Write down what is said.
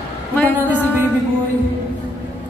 My Punta natin si baby boy.